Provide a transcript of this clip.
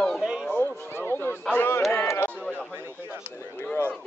Oh, shoulders. We were all.